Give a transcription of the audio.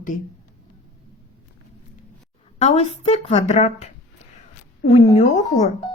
А ось це квадрат. У нього